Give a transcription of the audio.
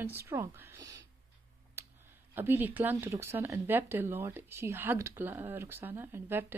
And strong. Abili clung to Rukhsana and wept a lot. She hugged Rukhsana and wept.